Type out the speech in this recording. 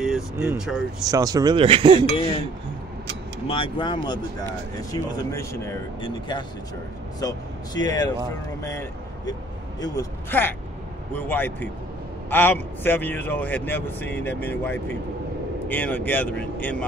Is in church. Sounds familiar. And then my grandmother died, and she was a missionary in the Catholic Church. So she had a funeral, man. It was packed with white people. I'm 7 years old, had never seen that many white people in a gathering in my